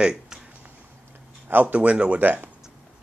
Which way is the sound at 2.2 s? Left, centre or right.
Right.